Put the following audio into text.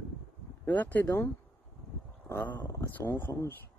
Regarde tes dents. Oh, elles sont oranges.